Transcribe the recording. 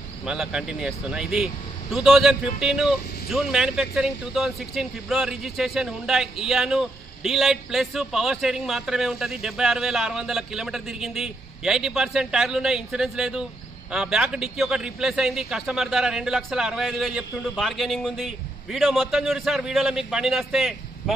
మళ్ళీ కంటిన్యూ చేస్తున్నా. ఇది 2015 June manufacturing, 2016 February registration, Hyundai Eon Delight Plus, power steering మాత్రమే ఉంటుంది. 76,600 కిలోమీటర్ తిరిగింది. 80% టైర్లు ఉన్నాయి, ఇన్సూరెన్స్ లేదు. బ్యాక్ డిక్కీ ఒకటి రీప్లేస్ అయింది. కస్టమర్ ధర 2,65,000 చెప్తుండు, బార్గెనింగ్ ఉంది. వీడియో మొత్తం చూడు సార్. వీడియోలో మీకు బండి నస్తే.